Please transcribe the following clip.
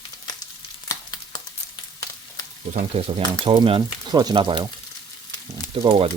이 상태에서 그냥 저으면 풀어지나 봐요. 뜨거워가지고.